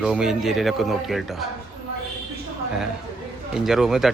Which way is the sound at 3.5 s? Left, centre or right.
Centre.